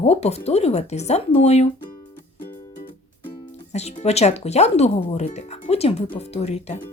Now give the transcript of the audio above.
Повторювати за мною. Значить, спочатку я буду говорити, а потім ви повторюєте.